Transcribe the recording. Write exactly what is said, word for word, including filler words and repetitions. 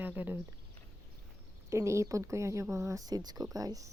Ganun. Iniipon ko yan yung mga seeds ko, guys.